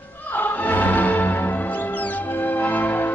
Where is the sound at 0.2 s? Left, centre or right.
Left.